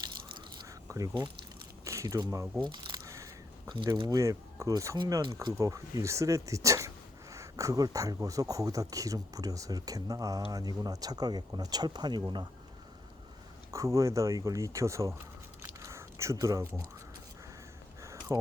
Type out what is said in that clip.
그리고 기름하고, 근데 위에 그 석면 그거 이 스레드 있잖아. 그걸 달궈서 거기다 기름 뿌려서 이렇게 했나? 아, 아니구나. 착각했구나. 철판이구나. 그거에다가 이걸 익혀서 주더라고.